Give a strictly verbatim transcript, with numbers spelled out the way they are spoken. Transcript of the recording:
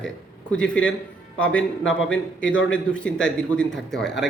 খুঁজে ফিরেন, পাবেন না পাবেন, এই ধরনের দুশ্চিন্তায় দীর্ঘদিন থাকতে হয়। আর।